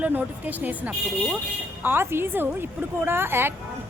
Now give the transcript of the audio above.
Notification వేసినప్పుడు ఆ fee ఇప్పుడు కూడా.